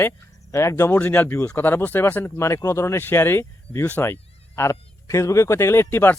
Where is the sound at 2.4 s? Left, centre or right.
Left.